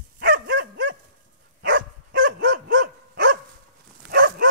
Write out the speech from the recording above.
(no speech)